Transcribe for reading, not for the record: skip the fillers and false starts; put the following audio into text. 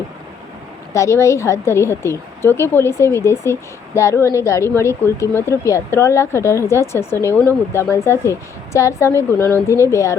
કાર્યવાહી હાથ ધરી હતી. જોકે પોલીસે વિદેશી દારૂ અને ગાડી મળી કુલ કિંમત રૂપિયા 3,18,690નો મુદ્દામાલ સાથે ચાર સામે ગુનો નોંધીને બે આરોપી.